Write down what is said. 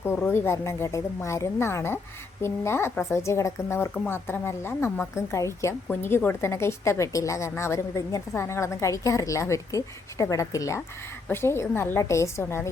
കുറുവി വരണം കേട്ടോ. ഇത് മരുന്നാണ്. പിന്നെ പ്രസവിച്ച് കിടക്കുന്നവർക്ക് മാത്രമല്ല നമുക്കും കഴിക്കാം. കുഞ്ഞിക്ക് കൊടുത്തതിനൊക്കെ ഇഷ്ടപ്പെട്ടില്ല, കാരണം അവരും ഇത് ഇങ്ങനത്തെ സാധനങ്ങളൊന്നും കഴിക്കാറില്ല, അവർക്ക് ഇഷ്ടപ്പെടത്തില്ല. പക്ഷേ ഇത് നല്ല ടേസ്റ്റ് ഉണ്ടായിരുന്നു.